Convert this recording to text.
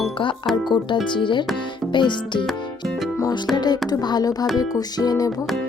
লঙ্কা আর গোটা জিরের পেস্টটি। মশলাটা একটু ভালোভাবে কষিয়ে নেব।